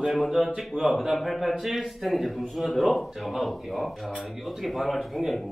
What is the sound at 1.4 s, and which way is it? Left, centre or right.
Speech, centre.